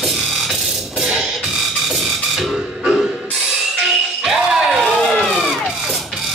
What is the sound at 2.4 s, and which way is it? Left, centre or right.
Music, centre.